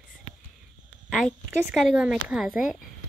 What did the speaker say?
I just got to go in my closet.